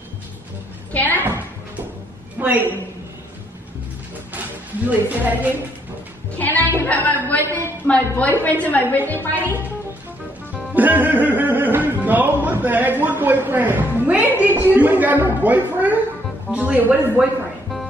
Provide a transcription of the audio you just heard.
Can I? Wait. Julia, say that again. Can I invite my boyfriend to my birthday party? No, what the heck? What boyfriend? When did you? You ain't got no boyfriend? Julia, what is boyfriend?